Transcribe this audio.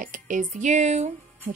Is You, which